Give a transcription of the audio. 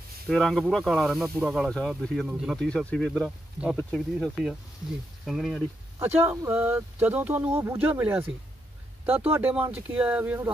تے رنگ پورا کالا رہندا، پورا کالا شاہ دسی جاندا دوجے نال۔ 30 86 وی ایدھر آ، آ پچھے وی 30 86 آ۔ سنگھنی جیہڑی۔ اچھا، جدوں تہانوں اوہ بوجھا ملیا سی تاں تہاڈے من چ کی آیا وی ایہنوں؟